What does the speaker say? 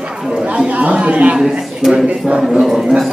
Alright, the underpiece is spread somewhere or.